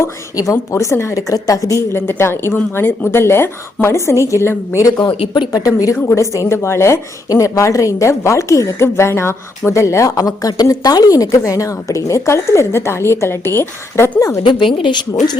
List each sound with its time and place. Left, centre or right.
0.0 s a woman's voice: left
4.9 s speech: left
5.5 s speech: left
6.1 s a woman's voice: left
14.2 s a woman's voice: left
14.4 s speech: left